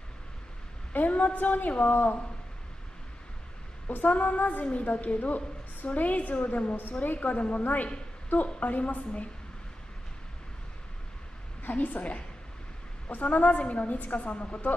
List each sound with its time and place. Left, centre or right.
0.9 s a woman's voice: left
4.0 s female singing: left
4.9 s a woman's voice: left
11.6 s a woman's voice: left